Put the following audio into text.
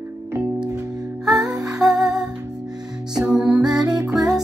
I have so many questions.